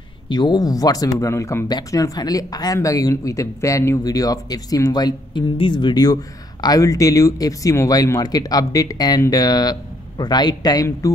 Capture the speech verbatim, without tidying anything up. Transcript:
Yo, what's up everyone, welcome back to channel. Finally I am back again with a brand new video of F C Mobile. In this video I will tell you F C Mobile market update and uh, right time to